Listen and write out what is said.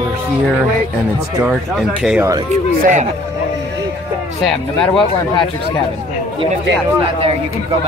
We're here and it's dark and chaotic. Sam, no matter what, we're in Patrick's cabin. Even if Daniel's not there, you can go.